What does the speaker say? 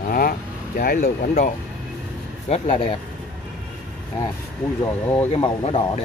Đó, trái lựu Ấn Độ rất là đẹp. Ui rồi ôi, cái màu nó đỏ đẹp.